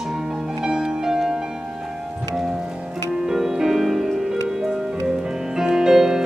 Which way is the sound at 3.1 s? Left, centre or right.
Centre.